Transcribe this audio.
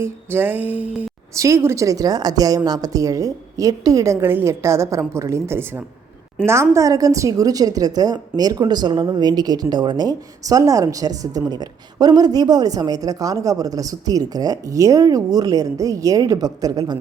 ஜெய். ஸ்ரீ குரு சரித்திரா அத்தியாயம் 47. 8 இடங்களில் எட்டாத பரம்பொருளின் தரிசனம். நாம்தாரகன் ஸ்ரீ குரு சரித்திரத்தை மேற்கொண்டு சொல்லணும்னு வேண்டி கேட்டுட்ட உடனே சொல்ல ஆரம்பிச்சார் சித்தமுனிவர். ஒரு முறை தீபாவளி சமயத்தில் கானகாபுரத்தில் சுற்றி இருக்கிற 7 ஊர்லேருந்து 7 பக்தர்கள்.